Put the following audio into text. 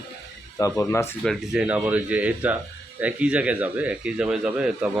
তারপর নাসির ভাইয়ের ডিজাইন আবার এই যে এটা একই জায়গায় যাবে, একই জায়গায় যাবে। তারপর।